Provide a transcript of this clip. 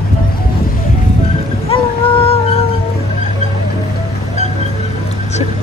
Halo.